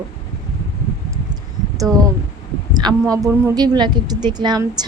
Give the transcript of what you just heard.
তো আম্মু আব্বুর মুরগিগুলাকে একটু দেখলাম।